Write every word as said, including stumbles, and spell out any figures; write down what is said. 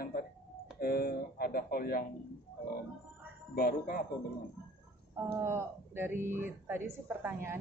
Tadi eh, ada hal yang eh, baru kah atau bagaimana? Uh, dari tadi sih pertanyaan.